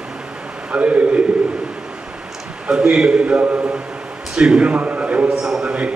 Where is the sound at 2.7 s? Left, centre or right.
Centre.